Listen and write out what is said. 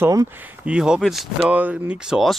Haben. Ich habe jetzt da nichts aus.